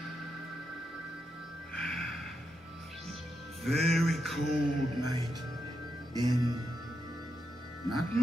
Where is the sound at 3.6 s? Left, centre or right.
Centre.